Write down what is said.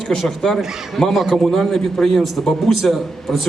Шахтар, мама комунальне підприємство, бабуся працювала.